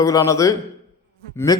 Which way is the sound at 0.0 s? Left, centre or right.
Centre.